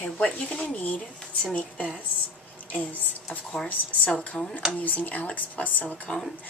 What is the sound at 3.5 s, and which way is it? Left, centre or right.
Speech, centre.